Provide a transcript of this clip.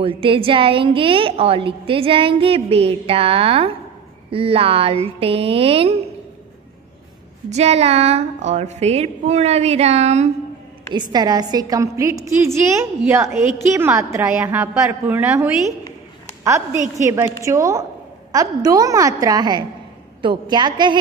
बोलते जाएंगे और लिखते जाएंगे, बेटा लालटेन जला और फिर पूर्ण विराम। इस तरह से कंप्लीट कीजिए। यह एक ही मात्रा यहाँ पर पूर्ण हुई। अब देखिए बच्चों, अब दो मात्रा है तो क्या कहें?